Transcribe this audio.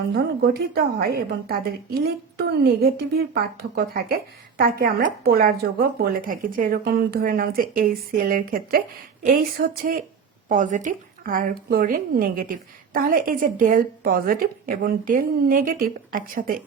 বন্ধন গঠিত হয় এবং তাদের ইলেকট্রোনেগেটিভিটির পার্থক্য থাকে, তাকে আমরা পোলার যৌগ বলে থাকি। যেরকম ধরে নাও যে HCl এর ক্ষেত্রে H হচ্ছে পজিটিভ আর ক্লোরিন নেগেটিভ, তাহলে এই যে ডেল পজিটিভ এবং ডেল নেগেটিভ একসাথে।